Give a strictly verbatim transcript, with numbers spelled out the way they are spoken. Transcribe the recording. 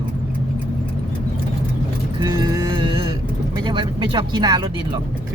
คือไม่ใช่ว่าไม่ชอบขี้หน้ารถดินหรอก